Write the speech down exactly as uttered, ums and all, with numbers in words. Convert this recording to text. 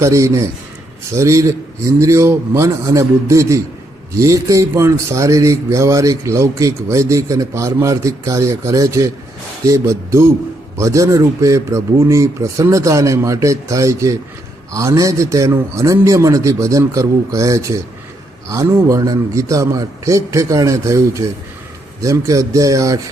કરીને શરીર, ઇન્દ્રિયો, મન અને બુદ્ધિથી જે કંઈ પણ શારીરિક, વ્યવહારિક, લૌકિક, વૈદિક અને પારમાર્થિક કાર્ય કરે છે તે બધું ભજન રૂપે પ્રભુની પ્રસન્નતાને માટે જ થાય છે. આને જ તેનું અનન્ય મનથી ભજન કરવું કહે છે. આનું વર્ણન ગીતામાં ઠેક ઠેકાણે થયું છે, જેમ કે અધ્યાય આઠ.